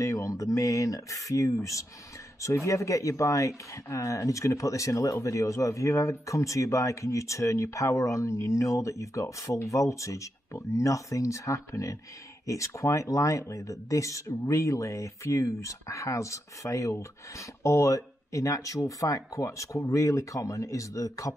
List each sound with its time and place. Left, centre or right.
0.1 s speech: left